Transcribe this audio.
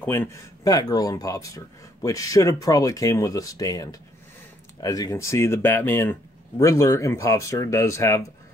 Quinn Batgirl Impopster, which should have probably came with a stand. As you can see, the Batman Riddler Impopster does have